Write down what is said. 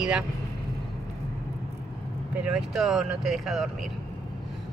Pero esto no te deja dormir.